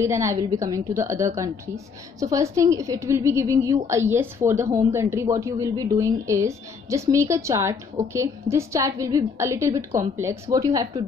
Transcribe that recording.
Then I will be coming to the other countries. So first thing, if it will be giving you a yes for the home country, what you will be doing is just make a chart. Okay, this chart will be a little bit complex. What you have to